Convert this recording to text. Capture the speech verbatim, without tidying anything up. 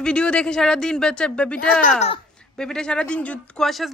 Video দেখে সারাদিন বাচ্চা বেবিটা বেবিটা সারাদিন কুয়াশা।